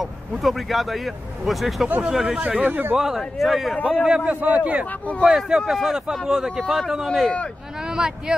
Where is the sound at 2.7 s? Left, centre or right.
Right.